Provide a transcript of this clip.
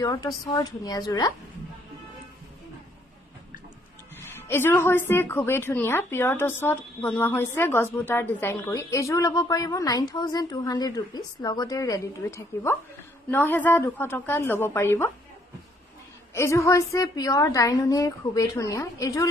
পিয়ৰ টচৰ ধুনীয়া যোৰা। এইযোৰ হৈছে খুবেই ধুনীয়া, পিয়ৰ টচত বনোৱা হৈছে গছবুটাৰ ডিজাইন কৰি। এইযোৰ ল'ব পাৰিব 9200 rupees, লগতে ৰেডি টু থাকিব। 9200 টকাত ল'ব পাৰিব। এইযোৰ হৈছে পিয়ৰ ডাইনুনিৰ খুবেই ধুনীয়া। এইযোৰ।